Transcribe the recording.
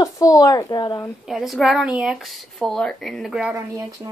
A full art Groudon. Yeah, this is Groudon EX full art and the Groudon EX.